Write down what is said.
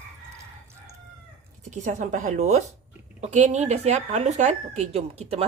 Kita kisar sampai halus. Okey, ni dah siap halus kan? Okey, jom kita